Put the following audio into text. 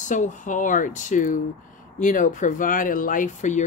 So hard to, you know, provide a life for your